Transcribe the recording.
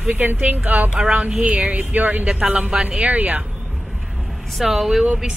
We can think of around here if you're in the Talamban area. So we will be